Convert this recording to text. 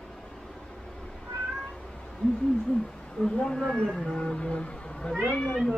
Blah, blah, blah, blah, blah, blah, blah.